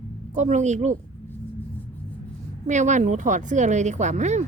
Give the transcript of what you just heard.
ก้มลงอีกลูก แม่ว่าหนูถอดเสื้อเลยดีกว่ามั้ง